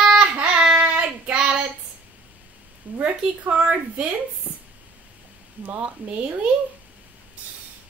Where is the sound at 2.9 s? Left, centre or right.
Right.